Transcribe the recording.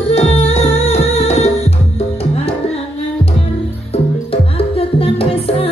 Karanganyar Magetan wis.